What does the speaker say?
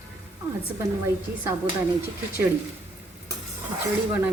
आज बनवायची साबुदाण्याची खिचडी. खिचडी.